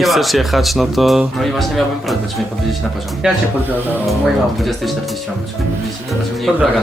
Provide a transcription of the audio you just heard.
Chcesz jechać, no to. No i właśnie miałbym prośbę, czy mnie podwieziecie na pociąg. Ja cię podwiozę moim O autem. 20:40 mam pociąg. Podwieziecie mnie, znaczy mniej Podwiozę.